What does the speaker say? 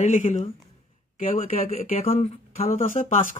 লিখিলোঁ। কেইখন থালত আছে? 5।